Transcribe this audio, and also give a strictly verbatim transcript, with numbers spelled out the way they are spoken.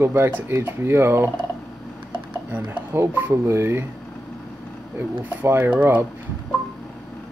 Go back to H B O, and hopefully it will fire up.